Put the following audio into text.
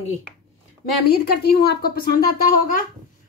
मैं उम्मीद करती हूँ आपको पसंद आता होगा।